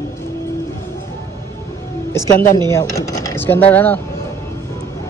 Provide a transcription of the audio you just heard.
इसके अंदर नहीं है, इसके अंदर है ना।